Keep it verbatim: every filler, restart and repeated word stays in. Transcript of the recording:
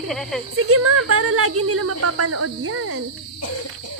Sige ma'am, para lagi nila mapapanood yan.